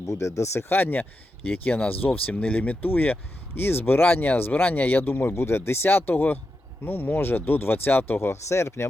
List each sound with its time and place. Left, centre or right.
0.0 s speech: left
0.7 s speech: left